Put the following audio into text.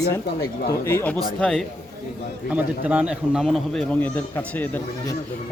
তো এই অবস্থায় আমাদের ত্রাণ এখন নামানো হবে এবং এদের কাছে এদের যে